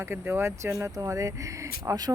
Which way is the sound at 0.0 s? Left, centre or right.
Right.